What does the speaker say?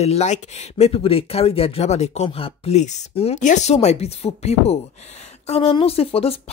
Like make people they carry their drama, they come her place. Yes, so my beautiful people. And I know say for this.